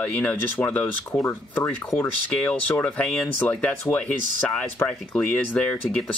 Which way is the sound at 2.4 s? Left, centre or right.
Centre.